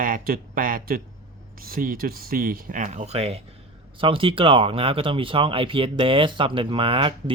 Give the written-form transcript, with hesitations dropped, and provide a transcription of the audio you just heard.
8.8.4.4 โอเค ช่องที่กรอกนะครับ ก็ต้องมีช่อง IP address subnet mask.